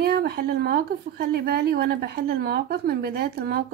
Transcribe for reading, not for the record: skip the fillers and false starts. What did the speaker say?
بحل المواقف، وخلي بالي وأنا بحل المواقف من بداية الموقف.